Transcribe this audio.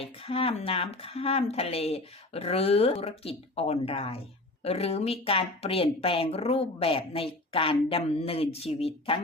ข้ามน้ำข้ามทะเล หรือธุรกิจออนไลน์ หรือมีการเปลี่ยนแปลงรูปแบบในการดำเนินชีวิตทั้ง